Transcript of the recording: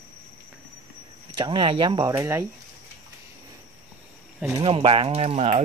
Chẳng ai dám vào đây lấy. Những ông bạn mà ở.